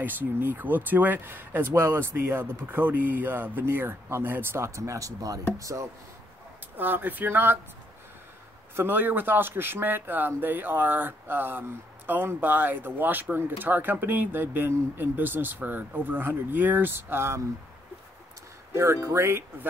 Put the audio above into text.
Nice unique look to it, as well as the Bocote veneer on the headstock to match the body. So if you're not familiar with Oscar Schmidt, they are owned by the Washburn Guitar Company. They've been in business for over 100 years. They're a great